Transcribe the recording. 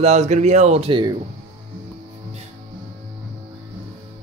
I was gonna be able to.